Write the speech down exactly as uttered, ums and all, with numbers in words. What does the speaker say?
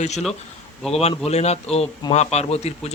হয়েছিল ভগবান ভোলেনাথ ও মা পার্বতীর পুজো।